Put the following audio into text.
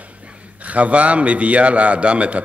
חווה מביאה לאדם את.